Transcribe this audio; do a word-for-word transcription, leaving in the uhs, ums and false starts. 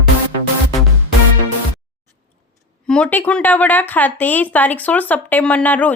મોટી ખુંટાવડા ખાતે તારીખ સોળ સપ્ટેમ્બરના રોજ.